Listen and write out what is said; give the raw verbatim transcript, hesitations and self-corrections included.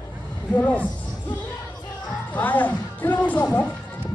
You're lost. Haya, kila mtu hapa.